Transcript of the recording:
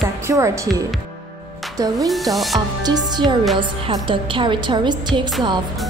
Security. The window of this series have the characteristics of